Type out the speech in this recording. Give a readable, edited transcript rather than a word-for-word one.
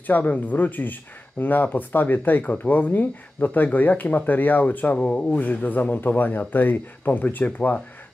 Chciałbym wrócić na podstawie tej kotłowni do tego, jakie materiały trzeba było użyć do zamontowania tej pompy ciepła.